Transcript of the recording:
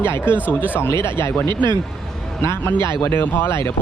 ใหญ่ขึ้น 0.2 ลิตรอะใหญ่กว่านิดนึง นะ มันใหญ่กว่าเดิมเพราะอะไรเดี๋ยวผม